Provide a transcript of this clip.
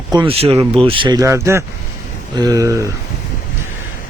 Konuşuyorum bu şeylerde.